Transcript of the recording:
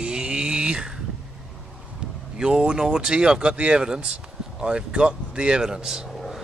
You're naughty. I've got the evidence. I've got the evidence.